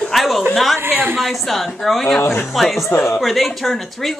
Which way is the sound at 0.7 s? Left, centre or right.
Right.